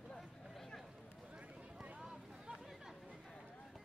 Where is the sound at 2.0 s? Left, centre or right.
Centre.